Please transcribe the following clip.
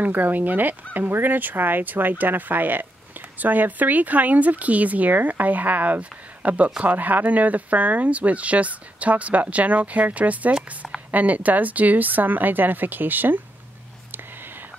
Growing in it, and we're going to try to identify it. So I have three kinds of keys here. I have a book called How to Know the Ferns, which just talks about general characteristics, and it does do some identification.